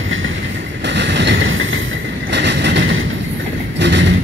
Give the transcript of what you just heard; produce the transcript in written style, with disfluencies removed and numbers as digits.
(no speech)